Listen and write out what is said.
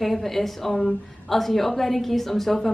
Geven is om, als je je opleiding kiest, om zoveel